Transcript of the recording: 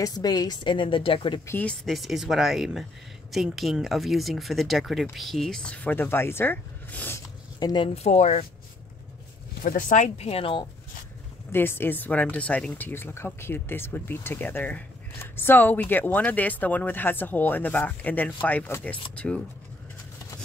This base and then the decorative piece. This is what I'm thinking of using for the decorative piece for the visor. And then for the side panel, this is what I'm deciding to use. Look how cute this would be together. So we get one of this, the one with has a hole in the back, and then 5 of this. 2,